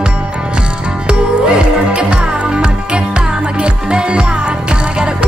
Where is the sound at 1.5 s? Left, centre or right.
Right.